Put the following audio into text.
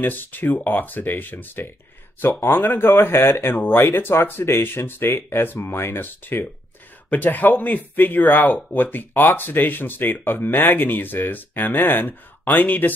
-2 oxidation state. So I'm going to go ahead and write its oxidation state as -2. But to help me figure out what the oxidation state of manganese is, Mn, I need to